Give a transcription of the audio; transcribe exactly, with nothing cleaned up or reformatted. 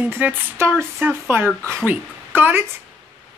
To that Star Sapphire creep. Got it?